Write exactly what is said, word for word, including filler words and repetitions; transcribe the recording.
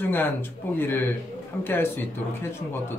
소중한 축복이를 함께 할 수 있도록 해준 것도.